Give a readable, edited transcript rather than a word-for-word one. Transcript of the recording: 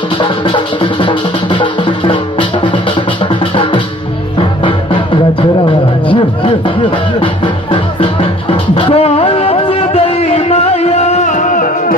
वाह छोरा वाह। कौन दई माया।